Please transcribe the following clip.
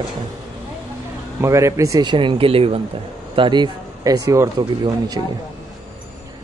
हैं, मगर एप्रिसिएशन इनके लिए भी बनता है। तारीफ़ ऐसी औरतों की भी होनी चाहिए।